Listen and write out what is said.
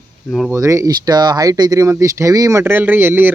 ನೋಡ್ಬೋದು ರೀ, ಇಷ್ಟು ಹೈಟ್ ಐತ್ರಿ ಮತ್ತು ಇಷ್ಟು ಹೆವಿ ಮಟೀರಿಯಲ್ ರೀ ಎಲ್ಲಿ.